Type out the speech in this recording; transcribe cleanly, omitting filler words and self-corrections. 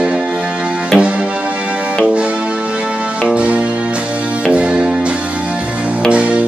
(no speech)